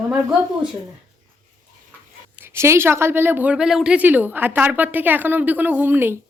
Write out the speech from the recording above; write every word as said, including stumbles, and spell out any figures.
আমার গপু শোনা। সেই সকালবেলা ভোরবেলা উঠেছিল, আর তারপর থেকে এখন অবধি কোনো ঘুম নেই।